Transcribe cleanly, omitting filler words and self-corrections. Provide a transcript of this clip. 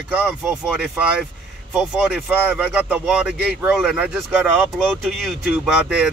Come 445. 445. I got the Watergate rolling. I just got to upload to YouTube out there.